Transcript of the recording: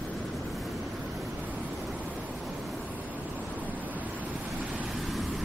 (no speech)